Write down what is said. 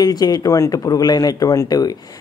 పీల్చేటువంటి పురుగులైనటువంటి.